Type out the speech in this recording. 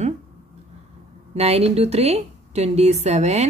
9 into 3 27.